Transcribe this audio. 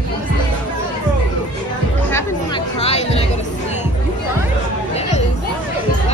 What happens when I cry and then I go to sleep? You cry? Yes.